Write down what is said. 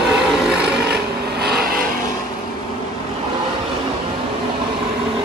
(no speech)